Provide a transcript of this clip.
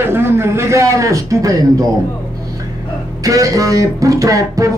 Un regalo stupendo che purtroppo.